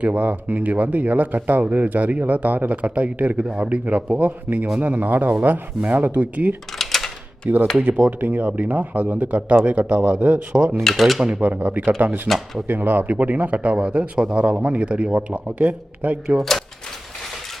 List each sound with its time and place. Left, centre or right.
0.0 s a man's voice: right
6.7 s typewriter: centre
7.5 s a man's voice: right
10.8 s speech: centre
11.2 s a man's voice: right
11.4 s a man's voice: right
14.5 s speech: right
14.8 s a man's voice: right
16.4 s speech: centre